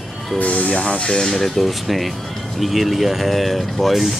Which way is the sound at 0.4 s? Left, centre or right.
Left.